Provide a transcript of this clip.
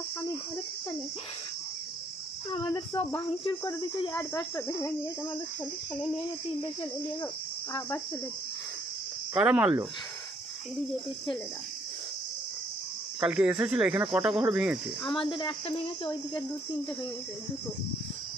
আমি ঘরে থাকতে নেই। আমাদের সব ভাঙচুর করে দিয়েছে, অ্যাডভান্সটা ভেঙে দিয়েছে। আমাদের ছেলে ছেলে নিয়ে গেছে, তিনটে ছেলে নিয়ে আবার ছেলে। কারা মারলো? বিজেপির ছেলেরা। কালকে এসেছিল এখানে? কটা ঘর ভেঙেছে? আমাদের একটা ভেঙেছে, ওইদিকে দু তিনটে ভেঙেছে, দুটো।